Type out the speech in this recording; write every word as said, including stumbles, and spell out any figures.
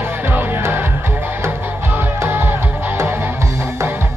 Stronie.